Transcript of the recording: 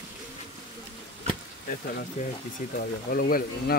Esto no es exquisito, todavía. Solo huele.